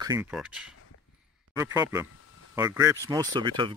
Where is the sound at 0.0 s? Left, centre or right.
Centre.